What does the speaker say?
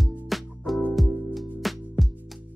(no speech)